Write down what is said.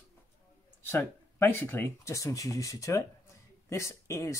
So basically, just to introduce you to it, this is